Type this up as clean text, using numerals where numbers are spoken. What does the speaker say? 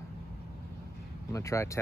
I'm gonna try